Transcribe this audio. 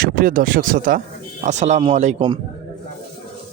সুপ্রিয় দর্শক শ্রোতা, আসসালামু আলাইকুম।